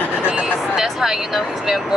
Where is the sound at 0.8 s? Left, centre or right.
Centre.